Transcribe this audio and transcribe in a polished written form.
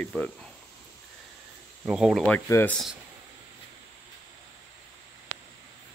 But it'll hold it like this.